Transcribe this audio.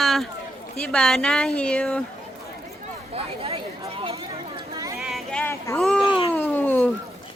ที่บานาฮิล